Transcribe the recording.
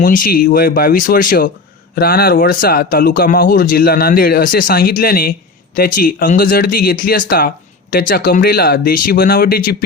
मुन्शी, वय 22 वर्ष, राहणार वडसा, तालुका माहूर, जिल्हा नांदेड असे सांगितल्याने त्याची अंगझडती घेतली असता त्याच्या कमरेला देशी बनावटीची.